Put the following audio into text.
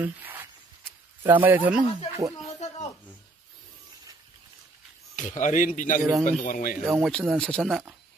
Rama ya tamang. Arin bina gimikan dongarong. Yang wachan sasana.